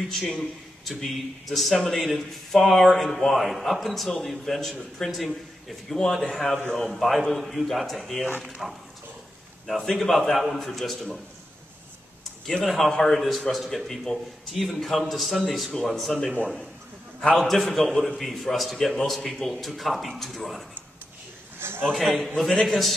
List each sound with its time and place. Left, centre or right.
0.1 s a man's voice: centre
9.8 s a man's voice: centre
12.6 s a man's voice: centre
21.5 s a sound: right
21.9 s a man's voice: centre